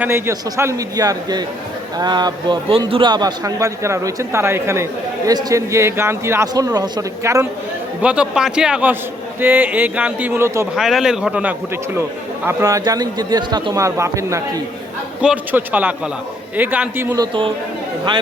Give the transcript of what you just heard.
এখানে যে সোশ্যাল মিডিয়ার যে বন্ধুরা বা সাংবাদিকরা রয়েছেন তারা এখানে এসছেন যে এই গানটির আসল রহস্যটা, কারণ গত 5ই আগস্টে এই গানটি মূলত ভাইরালের ঘটনা ঘটেছিল। আপনারা জানেন যে দেশটা তোমার বাপের নাকি করছো ছলাকলা, এই গানটি মূলত।